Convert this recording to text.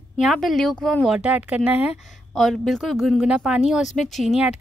यहाँ पे Luke warm water add करना है और बिल्कुल गुनगुना पानी, और इसमें चीनी ऐड।